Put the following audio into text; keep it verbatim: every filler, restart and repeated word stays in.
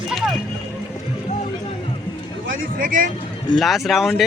Last রাউন্ডে।